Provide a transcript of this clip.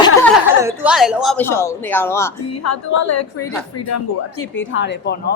အဲ့လို သူကလည်းလုံးဝမလျှော့ဘူးနေအောင်လုံးက ဒီဟာသူကလည်း creative freedom ကိုအပြည့်ပေးထားတယ်ပေါ့နော်။